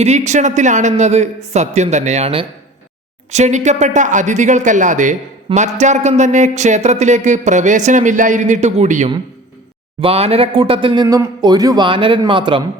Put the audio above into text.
നിരീക്ഷണത്തിലാണെന്നത് സത്യം തന്നെയാണ്. ക്ഷണിക്കപ്പെട്ട അതിഥികൾക്കല്ലാതെ മറ്റാർക്കും തന്നെ ക്ഷേത്രത്തിലേക്ക് പ്രവേശനമില്ലായിരുന്നിട്ടുകൂടിയും വാനരക്കൂട്ടത്തിൽ നിന്നും ഒരു വാനരൻ മാത്രം.